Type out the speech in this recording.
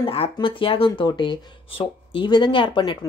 ఆత్మత్యాగంతో so ఈ విధంగా ఏర్పడినటువంటి.